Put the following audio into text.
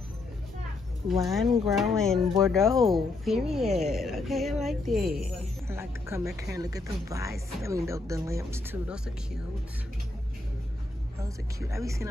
Wine growing Bordeaux, period. Okay, I like that. I like to come back here and look at the vase. I mean, the lamps too. Those are cute. Those are cute. I be seeing